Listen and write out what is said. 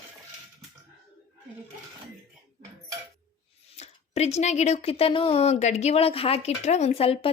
ಫ್ರಿಜ್ನಾಗ ಇಡೋಕ್ಕಿಂತನೂ ಗಡ್ಗೆ ಒಳಗೆ ಹಾಕಿಟ್ರೆ ಒಂದು ಸ್ವಲ್ಪ.